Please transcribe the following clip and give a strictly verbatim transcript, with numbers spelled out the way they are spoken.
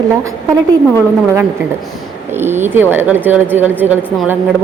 പല ടീമുകളും നമ്മൾ കണ്ടിട്ടുണ്ട്. ഈ തിരുവാതിര കളിച്ച് കളിച്ച് കളിച്ച് കളിച്ച് നമ്മളങ്ങോട്ട്.